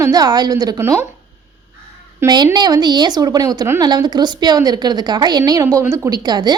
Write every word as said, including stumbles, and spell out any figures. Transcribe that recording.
வந்து ஆயில் வந்து இருக்கணும். நம்ம எண்ணெயை வந்து ஏன் சூடு பண்ணி ஊற்றணும்னா நல்லா வந்து கிறிஸ்பியாக வந்து இருக்கிறதுக்காக. எண்ணெயும் ரொம்ப வந்து குடிக்காது.